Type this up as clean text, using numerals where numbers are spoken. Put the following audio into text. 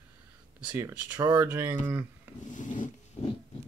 To see if it's charging.